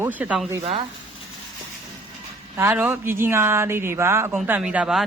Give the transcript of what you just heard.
8000ဈေးပါ။ဒါကတော့ပြည်ကြီးငါးလေးတွေပါ။အကုန်သန့်ပြီးသားပါ။